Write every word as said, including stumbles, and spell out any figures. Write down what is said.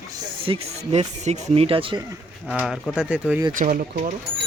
Six base six meet আছে। আর কোথাতে তৈরি হচ্ছে আবার লক্ষ্য করো।